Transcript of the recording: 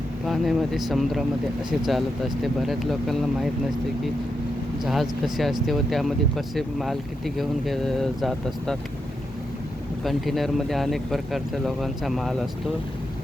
पाण्यामध्ये, समुद्रामध्ये असे चालत असते. बऱ्याच लोकांना माहीत नसते की जहाज कसे असते व त्यामध्ये कसे माल किती घेऊन जात असतात. कंटेनरमध्ये अनेक प्रकारचा लोकांचा माल असतो.